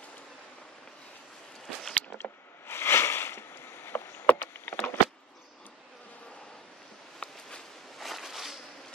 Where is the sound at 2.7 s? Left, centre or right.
Left.